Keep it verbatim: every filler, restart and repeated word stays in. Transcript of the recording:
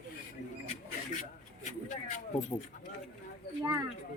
Yeah.